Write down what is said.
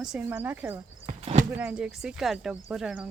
મશીનમાં નાખેવા ઉગરા જે એક શિકાર ટબ ભરાણો.